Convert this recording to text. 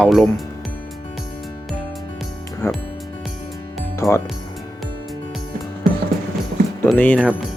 าลม นะครับ ถอด ตัวนี้นะครับ